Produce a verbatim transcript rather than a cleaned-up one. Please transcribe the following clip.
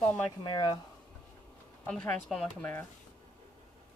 Spawn my Chimera. I'm trying to spawn my Chimera.